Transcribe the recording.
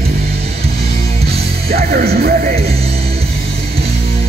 Daggers ready!